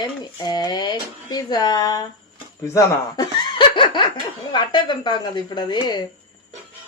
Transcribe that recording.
Egg pizza. పిజ్జానా? అట్టే తింటాం కదా ఇప్పుడు అది.